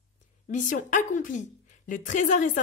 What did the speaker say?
Mission accomplie! Le trésor est sorti.